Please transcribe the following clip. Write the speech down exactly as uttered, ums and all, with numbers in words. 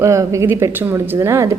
விகுதி பெற்று முடிஞ்சதுன்னா அது.